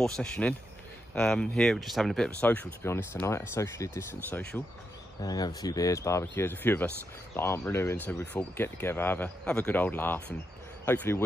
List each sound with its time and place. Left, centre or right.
0.0 s speech: centre